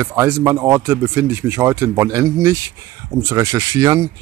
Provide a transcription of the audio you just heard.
Eisenbahnorte befinde ich mich heute in Bonn-Endenich, um zu recherchieren.